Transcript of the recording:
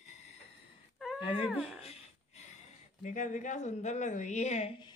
अरे देखा देखा, सुंदर लग रही है।